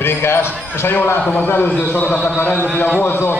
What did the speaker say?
Bringás, és ha jól látom, az előző sorozatnak a rendezője volt Zsolt.